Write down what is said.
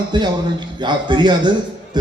அவர்கள் யார் தெரியாது.